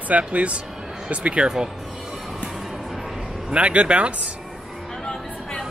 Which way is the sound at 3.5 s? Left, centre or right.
Right.